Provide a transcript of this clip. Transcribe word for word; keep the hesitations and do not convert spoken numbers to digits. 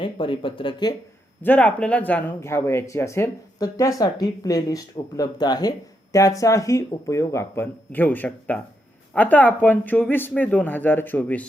परिपत्रके जर आपल्याला जाणून घ्यावयाची असेल तर त्यासाठी प्लेलिस्ट उपलब्ध आहे, त्याचाही उपयोग आपण घेऊ शकता. आता आपण चोवीस मे दोन हजार चोवीस.